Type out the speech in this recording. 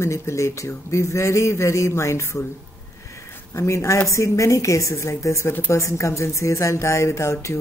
Manipulate you. Be very, very mindful. I mean, I have seen many cases like this where the person comes and says, "I'll die without you.